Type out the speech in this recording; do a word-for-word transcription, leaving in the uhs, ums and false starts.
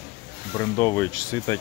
Брендовые часы такие.